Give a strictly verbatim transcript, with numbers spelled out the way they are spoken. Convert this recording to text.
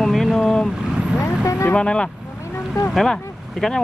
Mau minum. Gimana lah? Mau minum tuh. Nela, ikannya.